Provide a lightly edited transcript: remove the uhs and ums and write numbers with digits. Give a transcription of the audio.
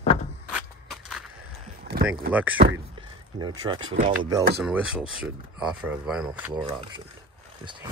I think luxury, you know, trucks with all the bells and whistles should offer a vinyl floor option. Just